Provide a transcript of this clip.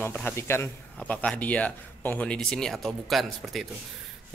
Memperhatikan apakah dia penghuni di sini atau bukan, seperti itu.